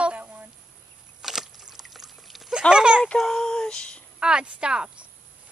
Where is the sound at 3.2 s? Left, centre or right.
Centre.